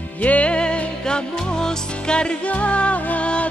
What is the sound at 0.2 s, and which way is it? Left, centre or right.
Music, left.